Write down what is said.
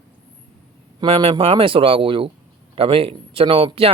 မှန်မယ်မှားမယ်ဆိုတာကိုဒါပေမဲ့ကျွန်တော်ပြ။